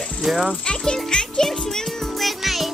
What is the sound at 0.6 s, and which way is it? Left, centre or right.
Speech, centre.